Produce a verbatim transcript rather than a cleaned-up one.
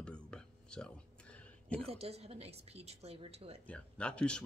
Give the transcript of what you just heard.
Boob. So, you know. Ooh, that does have a nice peach flavor to it. Yeah, not too sweet.